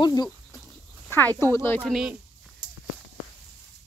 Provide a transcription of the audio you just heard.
อยู่ ถ่ายตูดเลยทีนี้